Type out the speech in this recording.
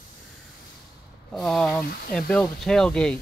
And build a tailgate.